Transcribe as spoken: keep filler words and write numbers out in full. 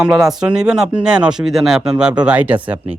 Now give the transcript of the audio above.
মামলার আশ্রয় নেবেন, আপনি নেন, অসুবিধা নাই, আপনার আপনার রাইট আছে আপনি।